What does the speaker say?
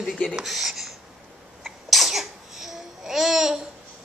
Beginning.